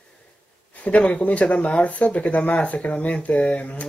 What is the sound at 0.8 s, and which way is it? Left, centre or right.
Speech, left.